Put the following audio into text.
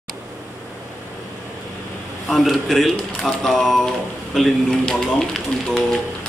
Undergrill atau pelindung kolong untuk